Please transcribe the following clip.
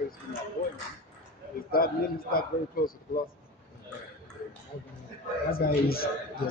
Used to be my boy, man. His dad, me and his dad very close with the glasses. That guy is.